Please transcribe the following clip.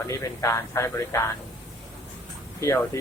วันนี้เป็นการใช้บริการ เที่ยวที่